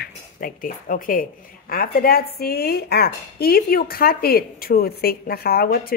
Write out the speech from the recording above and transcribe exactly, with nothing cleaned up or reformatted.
Like this. Okay, after that, see, ah, if you cut it too thick นะคะ what to